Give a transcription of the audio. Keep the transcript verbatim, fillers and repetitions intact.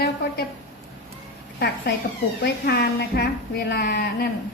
แล้วก็จะ ตักใส่กระปุกไว้ทานนะคะ เวลานั่น